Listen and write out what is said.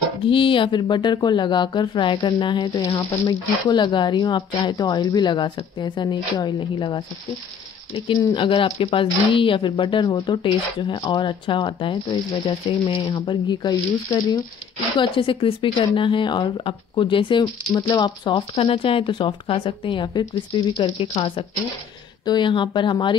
घी या फिर बटर को लगाकर फ्राई करना है। तो यहाँ पर मैं घी को लगा रही हूँ, आप चाहे तो ऑयल भी लगा सकते हैं, ऐसा नहीं कि ऑयल नहीं लगा सकते, लेकिन अगर आपके पास घी या फिर बटर हो तो टेस्ट जो है और अच्छा आता है। तो इस वजह से मैं यहाँ पर घी का यूज़ कर रही हूँ। इसको अच्छे से क्रिस्पी करना है और आपको जैसे मतलब आप सॉफ्ट खाना चाहें तो सॉफ्ट खा सकते हैं या फिर क्रिस्पी भी करके खा सकते हैं। तो यहाँ पर हमारी